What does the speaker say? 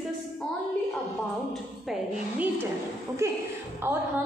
Only about perimeter. Okay, और हम।